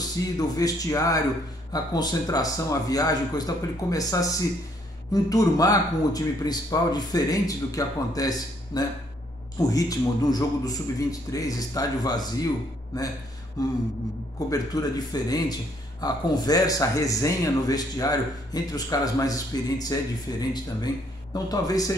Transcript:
O vestiário, a concentração, a viagem, coisa e tal, para ele começar a se enturmar com o time principal, diferente do que acontece, né? O ritmo de um jogo do Sub-23, estádio vazio, né? Cobertura diferente, a conversa, a resenha no vestiário entre os caras mais experientes é diferente também. Então talvez seja